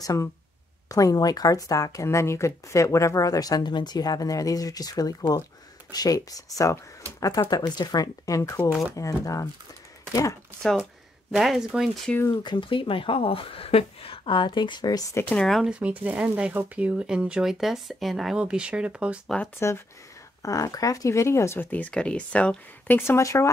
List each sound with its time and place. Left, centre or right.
0.0 s speech: left
8.6 s speech: centre
8.9 s speech: left
11.3 s speech: centre
12.3 s speech: left
15.6 s speech: centre
18.4 s speech: centre
19.2 s speech: centre
20.4 s speech: left